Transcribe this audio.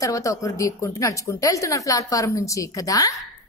తర్వాత ఒకరు దిక్కుంటూ నడుచుకుంటూ వెళ్తున్నారు ప్లాట్ఫారం నుంచి కదా.